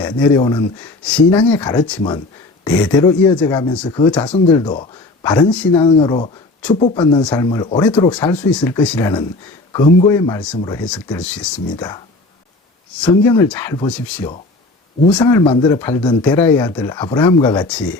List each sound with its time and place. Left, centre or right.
0.0 s speech: centre
13.0 s speech: centre